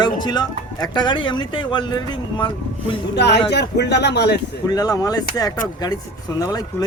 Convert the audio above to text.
ছিল একটা গাড়ি এমনিতেই অলরেডি মাল ফুল, দুটো আইচার ফুলডালা মাল এসছে, ফুলডালা মাল এসছে। একটা গাড়ি সন্ধ্যাবেলায়।